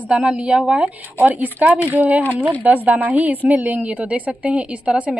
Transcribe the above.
दाना लिया हुआ है और इसका भी जो है हम लोग 10 दाना ही इसमें लेंगे। तो देख सकते हैं इस तरह से।